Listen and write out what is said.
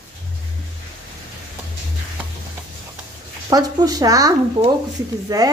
Pode puxar um pouco se quiser.